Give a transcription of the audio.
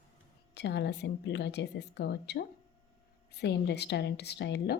చాలా సింపుల్గా చేసేసుకోవచ్చు, సేమ్ రెస్టారెంట్ స్టైల్లో.